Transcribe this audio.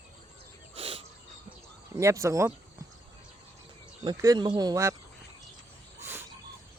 เงียบสงบ เมื่อคืนบ่ฮู้ว่า